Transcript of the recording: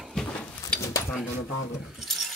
And stand on a barrel.